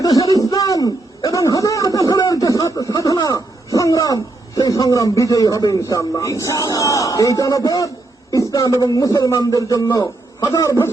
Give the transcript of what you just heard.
দেশের ইসলাম এবং হাজার বছরের যে সাধনা সংগ্রাম, সেই সংগ্রাম বিজয়ী হবে ইনশাআল্লাহ। এই জনপদ ইসলাম এবং মুসলমানদের জন্য হাজার বছর।